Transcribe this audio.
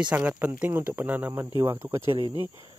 Sangat penting untuk penanaman di waktu kecil ini.